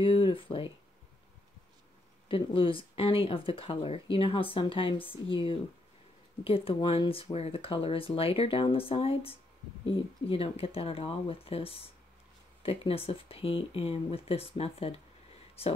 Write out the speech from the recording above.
Beautifully. Didn't lose any of the color. You know how sometimes you get the ones where the color is lighter down the sides? You don't get that at all with this thickness of paint and with this method. So.